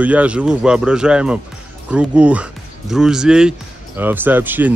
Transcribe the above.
Я живу в воображаемом кругу друзей в сообщении.